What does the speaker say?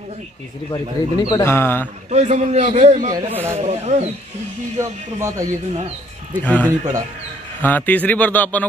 तीसरी बार खरीदनी पड़ा। हाँ। तो ही समझ में आ गए, खरीदी का ऊपर बात आई है तो ना, भी खरीदनी पड़ा। हाँ, तीसरी बार तो अपन।